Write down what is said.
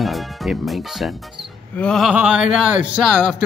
It makes sense. Righto, so after